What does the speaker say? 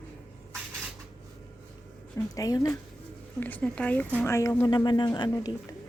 Tayo na. Alis na tayo kung ayaw mo naman ng ano dito.